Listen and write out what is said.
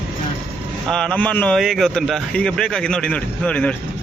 ನಮ್ಮನ್ನು ಹೇಗೆ ಗೊತ್ತುಂಟಾ, ಈಗ ಬ್ರೇಕ್ ಹಾಕಿ ನೋಡಿ ನೋಡಿ ನೋಡಿ ನೋಡಿ.